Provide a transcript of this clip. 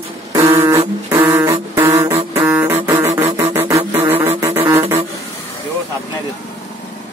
साथ नाही देत.